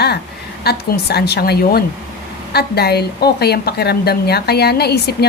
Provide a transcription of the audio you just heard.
At kung saan siya ngayon. At dahil okay ang pakiramdam niya kaya naisip niya.